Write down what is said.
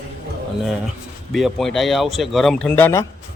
અને બે પોઈન્ટ અહીંયા આવશે ગરમ ઠંડાના.